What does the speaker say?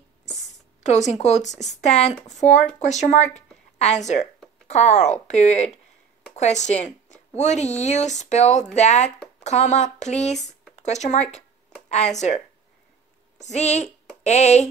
closing quotes stand for question mark? Answer, Carl, period. Question, would you spell that, comma, please, question mark? Answer, Z-A.